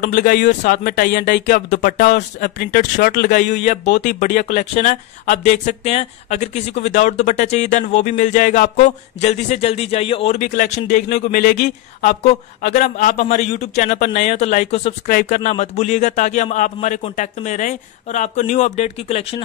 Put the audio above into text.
लगाई हुई और साथ में tie and die का दुपट्टा और प्रिंटेड शर्ट लगाई हुई है। बहुत ही बढ़िया कलेक्शन है, आप देख सकते हैं। अगर किसी को विदाउट दुपट्टा चाहिए then वो भी मिल जाएगा आपको। जल्दी से जल्दी जाइए, और भी कलेक्शन देखने को मिलेगी आपको। अगर आप हमारे यूट्यूब चैनल पर नए हो तो लाइक और सब्सक्राइब करना मत भूलिएगा, ताकि आप हमारे कॉन्टैक्ट में रहें और आपको न्यू अपडेट की कलेक्शन।